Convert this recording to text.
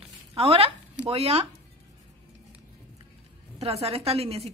Ahora voy a trazar esta línea.